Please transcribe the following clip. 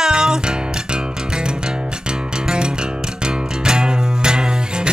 Now.